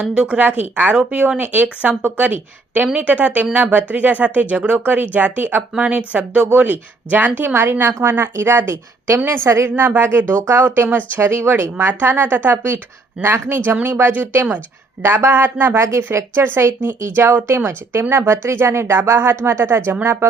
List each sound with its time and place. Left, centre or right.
0.0 s speech: right
0.4 s speech: right
5.7 s speech: right
7.5 s speech: right
13.2 s speech: right
13.7 s speech: right
15.0 s speech: right